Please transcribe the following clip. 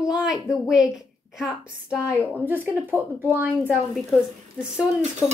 Like the wig cap style. I'm just going to put the blind down because the sun's come.